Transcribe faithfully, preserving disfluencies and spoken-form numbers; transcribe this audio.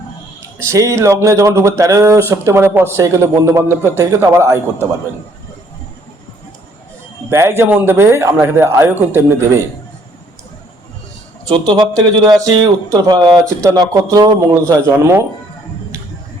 সেই লগ্নে যখন ঢুকবে তেরোই সেপ্টেম্বরের পর, সে কিন্তু বন্ধু বান্ধবের থেকে কিন্তু আবার আয় করতে পারবেন। ব্যয় যেমন দেবে, আমরা এখানে আয়ও কিন্তু তেমনি দেবে। চতুর্থ ভাব থেকে যদি আসি, উত্তর চিত্তা নক্ষত্র, মঙ্গলদশায় জন্ম।